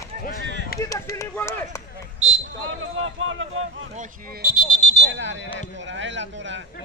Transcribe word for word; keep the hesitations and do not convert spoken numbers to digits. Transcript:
Κοίταξε λίγο ρε! Φάουλ εδώ, φάουλ εδώ. Όχι. Έλα ρε, ρε τώρα, έλα τώρα.